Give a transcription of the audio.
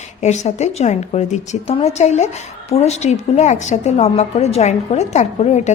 এর সাথে জয়েন্ট করে দিচ্ছি। তোমরা চাইলে পুরো স্ট্রিপগুলো একসাথে লম্বা করে জয়েন্ট করে তারপরেও এটা।